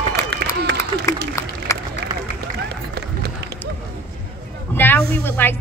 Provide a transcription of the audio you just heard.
Now we would like